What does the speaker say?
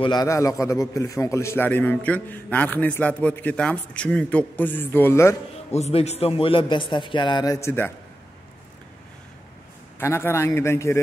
Bo'ladi, aloqada bo'lib telefon qilishlari mumkin. Narxini eslatib o'tib ketamiz: 3900 dollar, O'zbekiston bo'ylab доставка lari ichida. Qanaqa rangidan kerak?